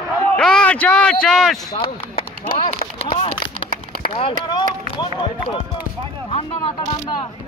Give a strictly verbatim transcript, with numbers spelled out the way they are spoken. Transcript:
ঠান্ডা মাথা ঠান্ডা।